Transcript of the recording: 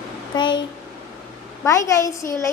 Okay. Bye guys, see you later.